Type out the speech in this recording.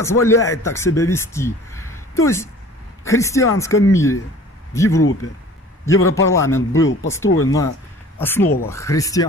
Позволяет так себя вести. То есть в христианском мире, в Европе, Европарламент был построен на основах христиан.